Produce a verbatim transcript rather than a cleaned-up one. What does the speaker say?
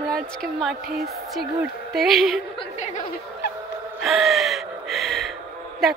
আমরা আজকে মাঠে এসেছি ঘুরতে।